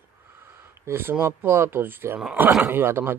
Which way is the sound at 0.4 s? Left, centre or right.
Right.